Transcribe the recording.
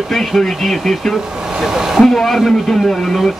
Політичною дійсністю, кулуарними домовленостями.